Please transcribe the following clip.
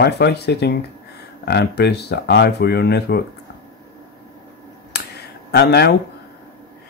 Wi-Fi setting and press the I for your network. And now